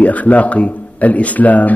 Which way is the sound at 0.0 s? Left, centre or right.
Left.